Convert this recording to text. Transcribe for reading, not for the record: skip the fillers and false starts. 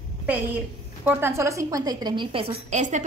Pedir por tan solo 53.000 pesos este.